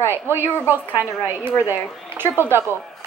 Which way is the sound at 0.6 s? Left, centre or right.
Right.